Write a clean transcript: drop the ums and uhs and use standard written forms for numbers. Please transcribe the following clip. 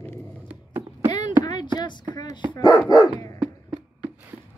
And I just crashed from here.